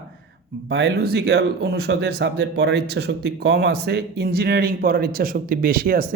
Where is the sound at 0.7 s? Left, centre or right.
Right.